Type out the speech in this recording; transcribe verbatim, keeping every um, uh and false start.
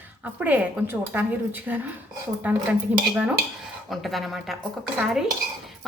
అప్పుడే కొంచెం చూడటానికి రుచిగాను, చూడటానికి కంటికింపుగాను ఉంటుంది అన్నమాట. ఒక్కొక్కసారి.